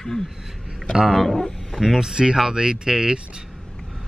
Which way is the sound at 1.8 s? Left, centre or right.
Centre.